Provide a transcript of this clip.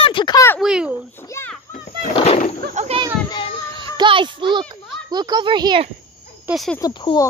To cartwheels. Yeah. Okay, London. Guys, look over here. This is the pool.